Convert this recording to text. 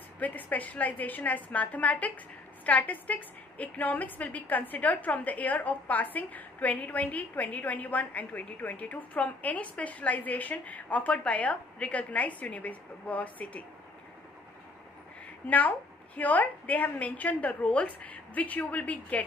with specialization as mathematics, statistics, economics will be considered from the year of passing 2020, 2021 and 2022 from any specialization offered by a recognized university. Now here they have mentioned the roles which you will be getting.